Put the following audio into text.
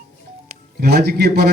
రాజకీయ.